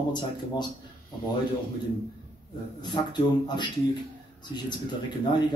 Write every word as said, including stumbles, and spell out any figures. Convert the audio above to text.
Zeit gemacht, aber heute auch mit dem äh, Faktum Abstieg sich jetzt mit der Regionalliga.